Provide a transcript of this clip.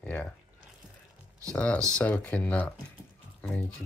Yeah. So that's soaking that. I mean, you can